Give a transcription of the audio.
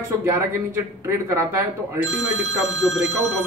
111 के नीचे ट्रेड कराता है तो अल्टीमेट इसका जो ब्रेकआउट होगा।